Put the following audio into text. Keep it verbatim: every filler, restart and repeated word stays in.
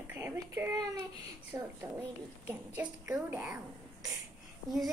Curvature on it so the lady can just go down. Using